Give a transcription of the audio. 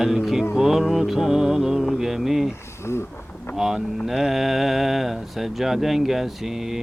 Belki kurtulur gemi. Anne seccaden gelsin.